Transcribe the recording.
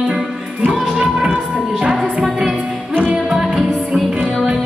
Нужно просто лежать и смотреть в небо и синее-белое.